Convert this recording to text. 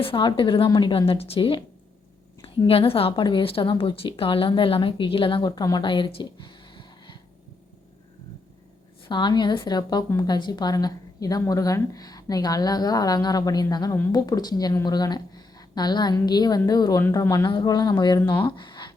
சாப்பிட்டு விரதம் பண்ணிட்டு வந்துடுச்சு. இங்கே வந்து சாப்பாடு வேஸ்ட்டாக தான் போச்சு. காலைல வந்து எல்லாமே கீழே தான் கொட்டுற மாட்டம் ஆயிடுச்சு. சாமி வந்து சிறப்பாக கும்பிட்டாச்சு பாருங்கள். இதான் முருகன். இன்றைக்கி அழகாக அலங்காரம் பண்ணியிருந்தாங்க. ரொம்ப பிடிச்சிருந்துச்சி எனக்கு முருகனை. நல்லா அங்கேயே வந்து ஒரு 1.5 மணி நேரம்லாம் நம்ம இருந்தோம்.